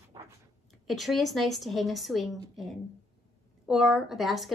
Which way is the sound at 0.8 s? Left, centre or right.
Centre.